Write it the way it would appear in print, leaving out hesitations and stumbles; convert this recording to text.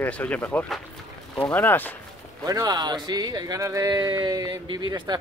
Se oye mejor. ¿Con ganas? Bueno, sí, hay ganas de vivir esta